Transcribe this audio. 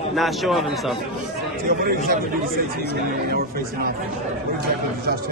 Not sure of himself. What exactly did he say to you when you were facing off? What exactly did Josh